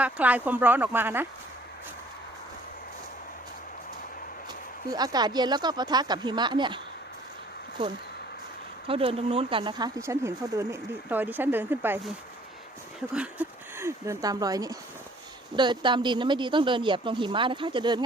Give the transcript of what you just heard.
คลายความร้อนออกมานะ คืออากาศเย็นแล้วก็ปะทะกับหิมะเนี่ย ทุกคน เขาเดินตรงนู้นกันนะคะที่ฉันเห็นเขาเดินนี่รอยดิฉันเดินขึ้นไปนี่ ทุกคน เดินตามรอยนี่ เดินตามดินนะไม่ดีต้องเดินเหยียบตรงหิมะนะคะ จะเดิน